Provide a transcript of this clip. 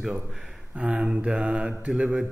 Ago and delivered.